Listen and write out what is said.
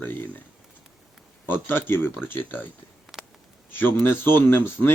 України. Отак і ви прочитайте. Щоб не сонним сни.